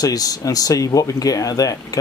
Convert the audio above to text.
And see what we can get out of that.